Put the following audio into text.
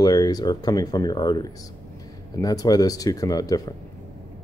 Capillaries are coming from your arteries. And that's why those two come out different.